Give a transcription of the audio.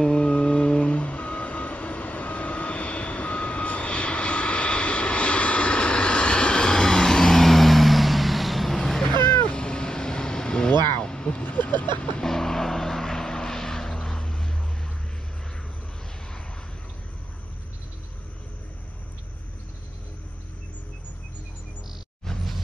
Wow.